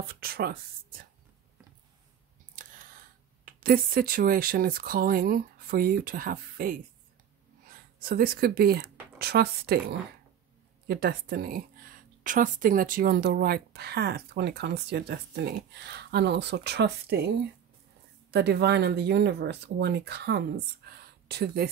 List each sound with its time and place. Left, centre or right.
0.0 s speech: right
2.5 s a sound: right
3.4 s a woman's voice: right
18.3 s speech: right